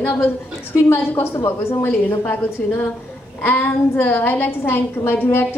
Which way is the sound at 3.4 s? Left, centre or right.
Left.